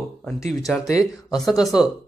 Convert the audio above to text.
आणि ती विचारते, असं कसं?